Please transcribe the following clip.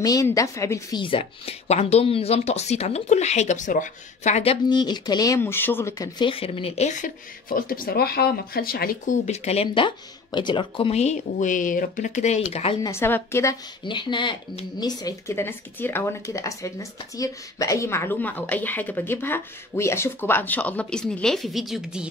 دفع بالفيزا، وعندهم نظام تقسيط، عندهم كل حاجة بصراحة. فعجبني الكلام والشغل كان فاخر من الآخر، فقلت بصراحة ما بخلش عليكم بالكلام ده. وادي الأرقام اهي، وربنا كده يجعلنا سبب كده ان إحنا نسعد كده ناس كتير، أو أنا كده أسعد ناس كتير باي معلومة أو اي حاجة بجيبها. وأشوفكم بقى ان شاء الله بإذن الله في فيديو جديد.